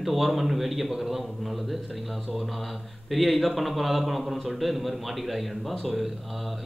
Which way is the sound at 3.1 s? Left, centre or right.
Centre.